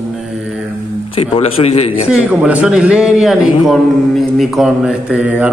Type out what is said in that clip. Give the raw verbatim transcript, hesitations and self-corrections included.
Eh, sí, población isleña. Sí, con población isleña, ni con, ni, ni con este,